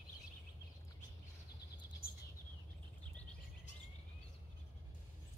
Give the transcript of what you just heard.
(no speech)